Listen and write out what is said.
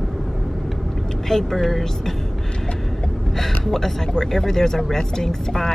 Papers. It's like wherever there's a resting spot.